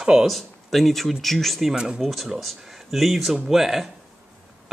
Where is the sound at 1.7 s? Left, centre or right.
Centre.